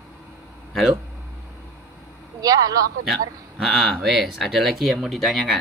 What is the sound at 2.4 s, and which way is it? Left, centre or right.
Speech, right.